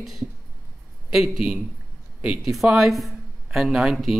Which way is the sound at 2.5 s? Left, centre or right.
Centre.